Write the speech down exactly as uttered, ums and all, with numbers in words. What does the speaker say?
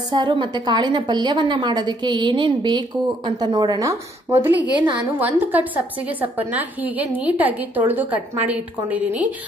ಸಾರು ಮತ್ತು ಕಾಳಿನ ಪಲ್ಯವನ್ನು ಮಾಡೋದಕ್ಕೆ ಏನೇನು ಬೇಕು ಅಂತ ನೋಡೋಣ. ಮೊದಲಿಗೆ ನಾನು ಒಂದು ಕಟ್ ಸಬ್ಸಿಗೆ ಸೊಪ್ಪನ್ನು ಹೀಗೆ ನೀಟಾಗಿ ತೊಳೆದು ಕಟ್ ಮಾಡಿ ಇಟ್ಕೊಂಡಿದ್ದೀನಿ.